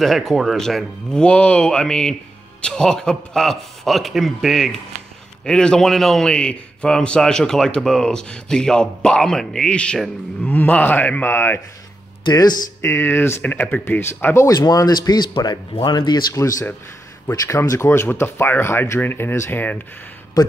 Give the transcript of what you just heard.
The headquarters, and whoa, I mean, talk about fucking big. It is the one and only from Sideshow Collectibles, the Abomination. My, my. This is an epic piece. I've always wanted this piece, but I wanted the exclusive, which comes, of course, with the fire hydrant in his hand. But